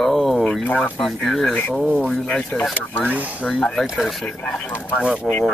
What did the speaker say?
Oh, you want these ears? Oh, you like that shit, do you? No, you like that shit. What?